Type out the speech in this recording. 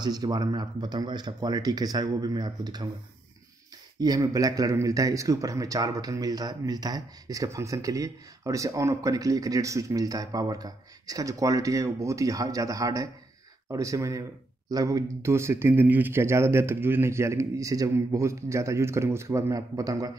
चीज़ के बारे में आपको बताऊंगा, इसका क्वालिटी कैसा है वो भी मैं आपको दिखाऊंगा। ये हमें ब्लैक कलर में मिलता है। इसके ऊपर हमें 4 बटन मिलता है इसके फंक्शन के लिए, और इसे ऑन ऑफ करने के लिए एक रेड स्विच मिलता है पावर का। इसका जो क्वालिटी है वो बहुत ही ज़्यादा हार्ड है और इसे मैंने लगभग 2 से 3 दिन यूज किया, ज़्यादा देर तक यूज नहीं किया, लेकिन इसे जब बहुत ज़्यादा यूज करूँगा उसके बाद मैं आपको बताऊँगा।